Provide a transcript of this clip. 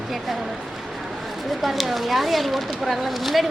கேட்டாங்கன்னா இது பாருங்க, அவங்க யார் யார் ஓட்டு போகிறாங்களோ அது முன்னாடி.